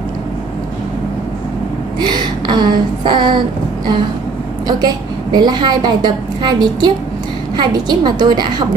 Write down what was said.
Ok, đấy là hai bài tập, hai bí kíp mà tôi đã học.